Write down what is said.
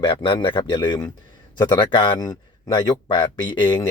แบบนั้นนะครับอย่าลืมสถานการณ์นายก 8 ปีเองเนี่ย